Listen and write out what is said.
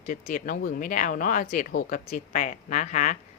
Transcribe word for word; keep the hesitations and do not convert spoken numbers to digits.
เจ็ดเจ็ดน้องหวึงไม่ได้เอาเนาะเอา เจ็ดหก กับ เจ็ดแปด นะคะ